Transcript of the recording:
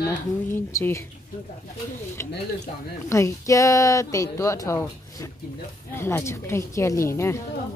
Nó không yên gì cái kia để tua thầu là chắc cái kia liền nè.